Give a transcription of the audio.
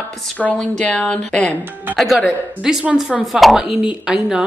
Scrolling down, bam. I got it. This one's from Fa'amaini Aina.